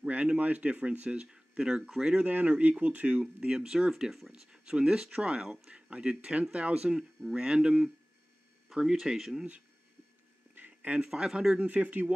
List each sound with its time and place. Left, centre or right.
0.1 s speech: right; by 2.1 s centre
2.1 s speech: right; by 4.3 s centre
4.3 s speech: centre
10.5 s a sound: right
11.1 s speech: centre
11.5 s speech: right